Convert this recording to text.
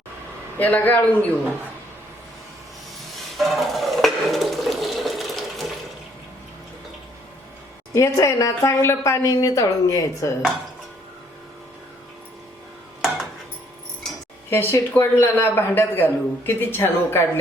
याला गाळून घेऊ. याच आहे ना चांगलं पाणी नितळून घ्यायचं. हे शिटकोणला ना भांड्यात घालू. किती छान उकाडले.